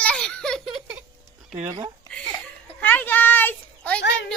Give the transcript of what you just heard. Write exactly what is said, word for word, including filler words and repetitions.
ঠিক আছে। Hi guys, welcome.